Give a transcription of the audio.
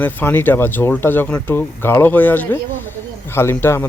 পানিটা বা ঝোলটা যখন একটু গাঢ় হয়ে আসবে, হালিমটা।